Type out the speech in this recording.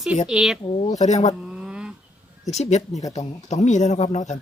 11 โอ้แสดงว่า เลข11นี่ก็ต้องมีแล้วนะครับเนาะท่าน